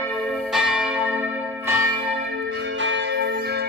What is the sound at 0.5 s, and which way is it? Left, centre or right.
Church bell, centre.